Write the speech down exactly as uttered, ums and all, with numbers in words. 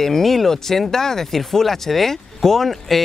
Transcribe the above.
De mil ochenta, es decir, Full H D, con eh,